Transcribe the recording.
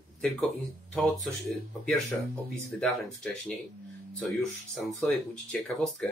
Tylko to coś, po pierwsze opis wydarzeń wcześniej, co już samo w sobie budzi ciekawostkę.